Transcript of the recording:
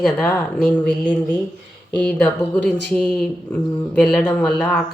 కదా నేను వెళ్ళింది. ఈ డబ్బు గురించి వెళ్ళడం వల్ల.